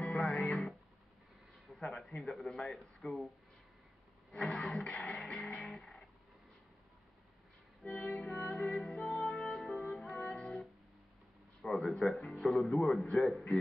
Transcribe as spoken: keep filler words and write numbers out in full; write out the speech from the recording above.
Flying. I said I teamed up with a mate at school. Cose, cioè sono due oggetti.